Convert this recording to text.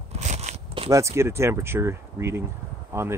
Let's get a temperature reading on this.